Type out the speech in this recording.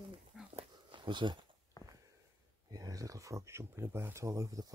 Was there? Yeah, there's little frogs jumping about all over the place.